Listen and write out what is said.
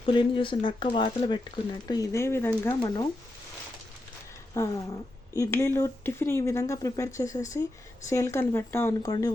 పులిని చూసి నక్క వాతలు పెట్టుకున్నట్టు ఇదే విధంగా మనం ఇడ్లీలు టిఫిన్ ఈ విధంగా ప్రిపేర్ చేసేసి సేల్ కని పెట్టాం అనుకోండి.